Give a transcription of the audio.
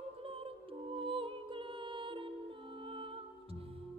Dunkler, dunkler Nacht.